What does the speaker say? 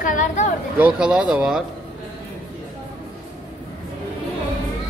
Yolkalar da orada. Yolkalar da var.